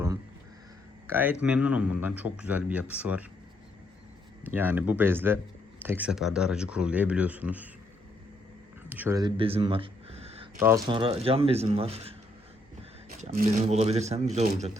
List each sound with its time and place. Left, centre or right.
1.0 s speech: centre
4.4 s speech: centre
8.9 s a sound: centre
10.6 s speech: centre